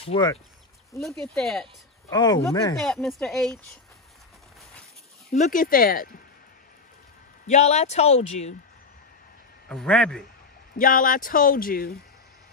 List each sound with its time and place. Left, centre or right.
0.0 s speech: centre
0.9 s speech: centre
2.1 s speech: centre
2.8 s speech: centre
5.3 s speech: left
7.4 s speech: left
9.7 s speech: centre
10.8 s speech: left